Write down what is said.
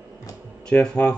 Jeff Hoff.